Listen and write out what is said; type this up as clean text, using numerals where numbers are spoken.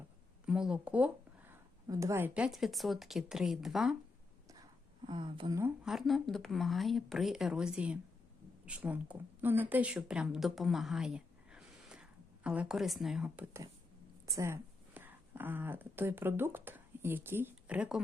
Молоко в 2,5%, 3,2%, воно гарно допомагає при ерозії шлунку. Ну, не те, що прям допомагає, але корисно його пити. Це той продукт, який рекомендую.